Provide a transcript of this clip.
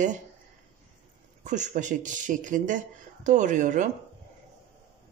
Kuşbaşı şeklinde doğruyorum.